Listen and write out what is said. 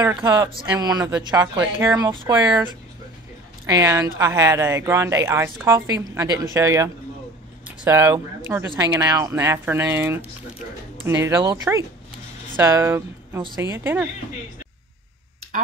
Buttercups and one of the chocolate caramel squares. And I had a grande iced coffee. I didn't show you. So we're just hanging out in the afternoon. Needed a little treat. So we'll see you at dinner.